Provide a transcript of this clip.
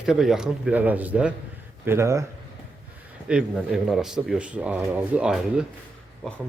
Məktəbə yaxın bir ərazidə belə evlə evin arasında görürsünüz ayrıldı, ayrıdır. Baxın.